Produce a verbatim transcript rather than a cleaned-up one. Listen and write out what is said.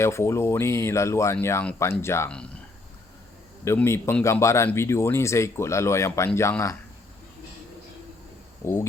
Follow ni laluan yang panjang. Demi penggambaran video ni saya ikut laluan yang panjang lah. Rugi.